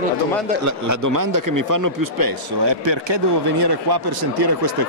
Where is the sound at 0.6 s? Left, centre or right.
Right.